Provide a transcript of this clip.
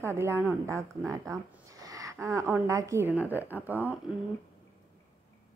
അതിലാണ് ഉണ്ടാക്കുന്നത് കേട്ടോ, ഉണ്ടാക്കിയിരുന്നത്. അപ്പോൾ.